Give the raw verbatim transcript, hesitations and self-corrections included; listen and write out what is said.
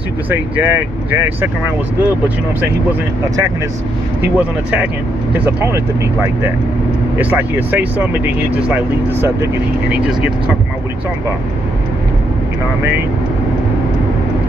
You could say Jag Jag's second round was good, but you know what I'm saying? He wasn't attacking his he wasn't attacking his opponent to me like that. It's like he'd say something and then he'd just like leave the subject and he and he just get to talking about what he's talking about. You know what I mean?